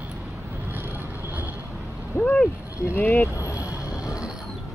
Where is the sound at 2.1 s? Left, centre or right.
Centre.